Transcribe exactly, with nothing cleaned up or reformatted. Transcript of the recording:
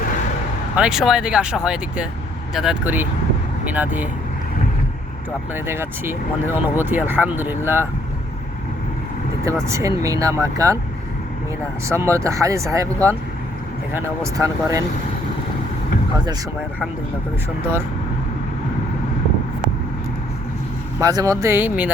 অনেক সময় এদিকে আসা হয়, এদিক দিয়ে যাতায়াত করি মিনা দিয়ে। তো আপনাদের দেখাচ্ছি মনের অনুভূতি। আলহামদুলিল্লাহ, দেখতে পাচ্ছেন মিনা মাকান, মিনা। সম্মানিত হাজী সাহেবগণ এখানে অবস্থান করেন হজের সময়। আলহামদুলিল্লাহ, খুবই সুন্দর। মাঝে মধ্যেই মিনা।